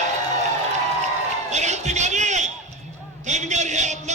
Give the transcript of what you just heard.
तर या ठिकाणी धनगर हे आपला.